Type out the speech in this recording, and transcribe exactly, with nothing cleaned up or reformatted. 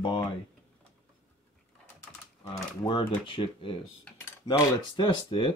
By uh, where the chip is. Now let's test it.